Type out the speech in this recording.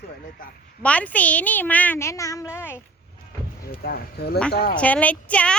สวยเลยจ้ะ บอนสีนี่มาแนะนำเลย เลยจ้าเชิญเลยจ้า เชิญเลยจ้า